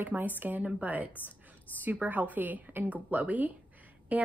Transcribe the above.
Like my skin, but super healthy and glowy. And